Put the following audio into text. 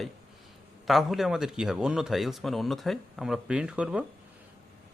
তাহলে আমাদের কি হবে? অন্যথায়, এলস মানে অন্যথায় আমরা প্রিন্ট করব।